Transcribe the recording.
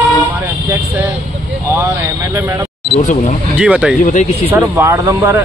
हमारे अध्यक्ष है और MLA madam. जोर से बोलना। जी बताइए। जी बताइए किस चीज़? Sir ward number